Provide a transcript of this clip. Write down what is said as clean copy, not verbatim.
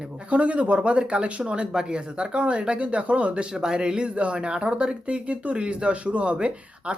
এখনও কিন্তু বরবাদের কালেকশন অনেক বাকি আছে, তার কারণ এটা কিন্তু এখনও দেশের বাইরে রিলিজ দেওয়া হয় না। 18 তারিখ থেকে কিন্তু রিলিজ দেওয়া শুরু হবে।